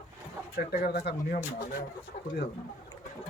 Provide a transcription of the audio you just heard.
4 টাকা রাখার নিয়ম না, হলে ক্ষতি হবে।